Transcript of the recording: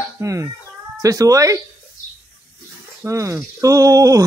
สวยๆ โอ้